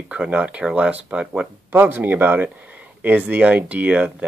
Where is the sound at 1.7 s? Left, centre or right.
Right.